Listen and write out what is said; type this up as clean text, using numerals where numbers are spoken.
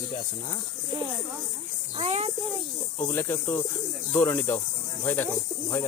আছে না? ওগুলোকে একটু দৌড়ানি দাও, ভয় দেখাও, ভয়।